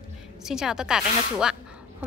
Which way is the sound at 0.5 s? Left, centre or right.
Centre.